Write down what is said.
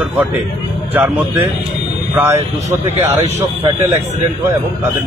ঘটে, যার মধ্যে প্রায় 200 থেকে 250 ফ্যাটাল অ্যাক্সিডেন্ট হয় এবং তাদের।